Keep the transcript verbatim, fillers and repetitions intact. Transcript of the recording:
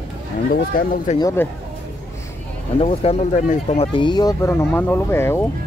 Ando buscando a un señor de... Ando buscando el de mis tomatillos, pero nomás no lo veo.